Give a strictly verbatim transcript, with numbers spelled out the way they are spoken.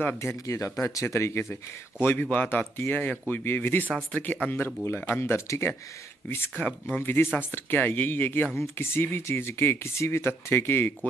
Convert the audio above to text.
अध्ययन किया जाता है अच्छे तरीके से। कोई भी बात आती है या कोई भी विधि शास्त्र के अंदर बोला है, अंदर, ठीक है। इसका हम विधि शास्त्र क्या है, यही है कि हम किसी भी चीज़ के, किसी भी तथ्य के कोई।